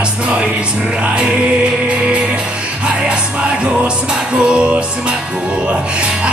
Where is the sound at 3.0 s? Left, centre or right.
Right.